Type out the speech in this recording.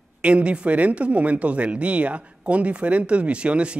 En diferentes momentos del día, con diferentes visiones.